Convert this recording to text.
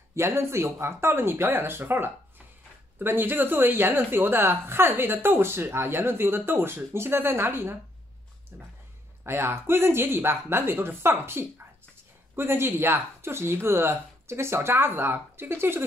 言论自由啊，到了你表演的时候了，对吧？你这个作为言论自由的捍卫的斗士啊，言论自由的斗士，你现在在哪里呢？对吧？哎呀，归根结底吧，满嘴都是放屁啊！归根结底啊，就是一个这个小渣子啊，这个就是个。